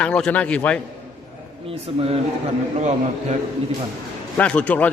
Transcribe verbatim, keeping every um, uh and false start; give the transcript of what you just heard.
หลังเราชนะกี่ไฟต์ มีเสมอนิติพันธ์ครับแล้วก็มาแพ้นิติพันธ์ ล่าสุดชกร้อย